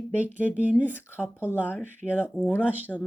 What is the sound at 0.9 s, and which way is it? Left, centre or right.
Speech, left.